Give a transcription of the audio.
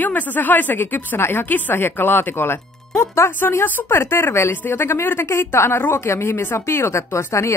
Minun mielestä se haiseekin kypsänä ihan kissahiekka laatikolle. Mutta se on ihan superterveellistä, joten mä yritän kehittää aina ruokia, mihin mä saan piilotettua sitä niin,